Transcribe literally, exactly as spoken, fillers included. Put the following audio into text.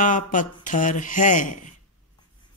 पत्थर है।